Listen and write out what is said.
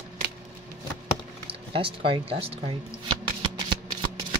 Last card, last card.